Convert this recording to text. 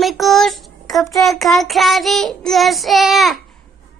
Amigos, kapta khakhari gase.